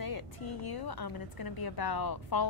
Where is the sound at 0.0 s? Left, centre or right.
Left.